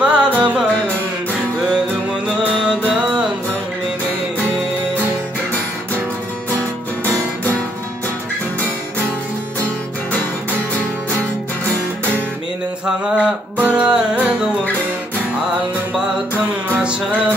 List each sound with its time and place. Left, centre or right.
0.0 s music: centre
13.6 s music: centre
16.6 s music: right